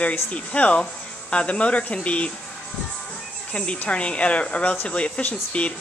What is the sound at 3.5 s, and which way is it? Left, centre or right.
Speech, left.